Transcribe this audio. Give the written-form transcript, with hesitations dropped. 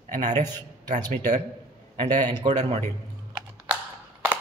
An RF transmitter and an encoder module.